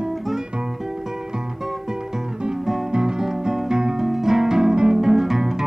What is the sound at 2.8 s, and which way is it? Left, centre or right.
Music, right.